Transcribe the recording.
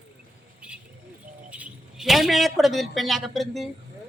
ஏழ்மையான குடும்பத்தில் பெண்ணாக பிறந்து.